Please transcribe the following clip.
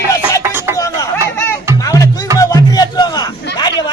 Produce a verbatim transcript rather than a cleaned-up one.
தூக்கி போடுவாங்க. அவனை தூக்கி போய் ஒத்தரி ஏற்றுவாங்க. யார்?